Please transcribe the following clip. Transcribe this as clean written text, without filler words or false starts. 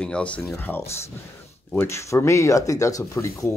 Else in your house, which for me, I think that's a pretty cool.